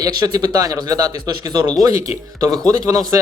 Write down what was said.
Якщо ці питання розглядати з точки зору логіки, то виходить воно все.